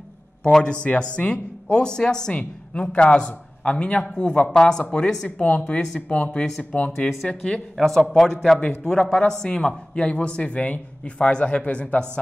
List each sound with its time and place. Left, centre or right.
0.4 s a man's voice: centre
0.8 s a woman's voice: left
5.4 s a woman's voice: left
7.2 s speech: centre
7.7 s a man's voice: centre
8.8 s a woman's voice: centre